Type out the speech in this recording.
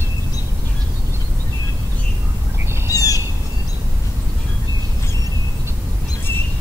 (no speech)